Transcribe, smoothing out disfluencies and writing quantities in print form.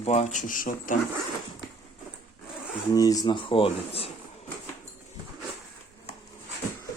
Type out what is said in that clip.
Бачу, що там в ній знаходиться.